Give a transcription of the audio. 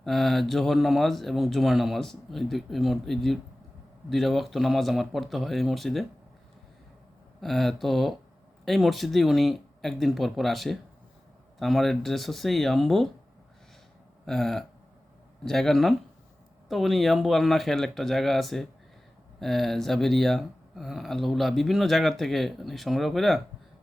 জোহর নামাজ এবং জুমার নামাজ, এই দুইটা ওয়াক্ত নামাজ আমার পড়তে হয় এই মসজিদে। তো এই মসজিদে উনি একদিন পর পর আসে। আমার অ্যাড্রেস হচ্ছে ইয়াম্বু, জায়গার নাম। তো উনি ইয়াম্বু আলনাখেল একটা জায়গা আছে, জাবেরিয়া, আল্লাহ, বিভিন্ন জায়গা থেকে উনি সংগ্রহ করে।